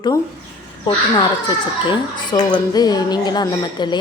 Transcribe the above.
போட்டு நான் அரைச்சி வச்சுருக்கேன். ஸோ வந்து நீங்களும் அந்த மெத்தட்லேயே.